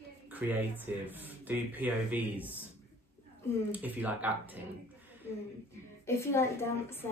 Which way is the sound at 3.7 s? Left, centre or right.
Centre.